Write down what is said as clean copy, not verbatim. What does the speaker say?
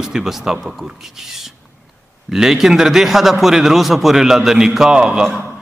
دوستي به ستا په کور کې کېږي. لیکن تر دې حده پورې، در اوسه پورې لا د نکاح.